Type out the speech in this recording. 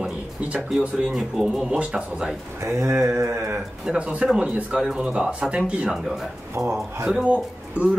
モニーに着用するユニフォームを模した素材。へえ。だからそのセレモニーで使われるものがサテン生地なんだよね。あ、はい。それをウール。